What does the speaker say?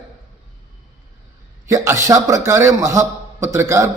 हे अशा प्रकारे महापत्रकार.